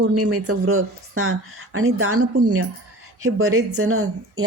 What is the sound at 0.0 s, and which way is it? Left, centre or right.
Speech, right.